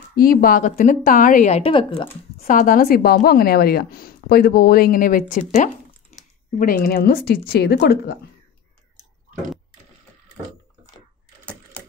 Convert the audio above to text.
ഈ ഭാഗത്തിന് താഴെയായിട്ട് വെക്കുക. സാധാരണ സിബാകുമ്പോൾ അങ്ങനെയാണ് വരിക. അപ്പോൾ ഇതുപോലെ ഇങ്ങനെ വെച്ചിട്ട് ഇവിടെ ഇങ്ങനെ ഒന്ന് സ്റ്റിച്ച് ചെയ്ത് കൊടുക്കുക.